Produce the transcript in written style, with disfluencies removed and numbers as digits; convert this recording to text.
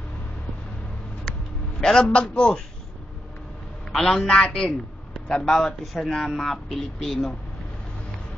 Pero bagkus, alam natin sa bawat isa na mga Pilipino.